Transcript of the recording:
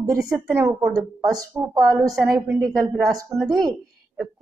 బిరిసెత్తనివ్వకూడదు. పసుపు, పాలు, శనగపిండి కలిపి రాసుకున్నది.